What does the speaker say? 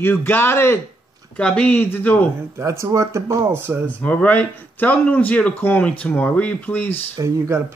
You got it? Capito? That's what the ball says. All right. Tell Nunzio to call me tomorrow, will you please? And you got to.